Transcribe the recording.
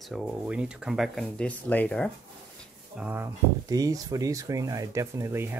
So we need to come back on this later. For these screen, I definitely have.